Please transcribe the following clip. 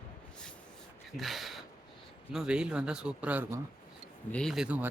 இந்த இன்னும் வெயில் வந்தால் சூப்பராக இருக்கும். வெயில் எதுவும்.